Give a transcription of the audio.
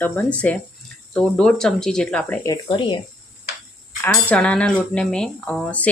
બનશે, તો 1.5 ચમચી જેટલો આપણે એડ કરીએ. આ ચણાના લોટને મેં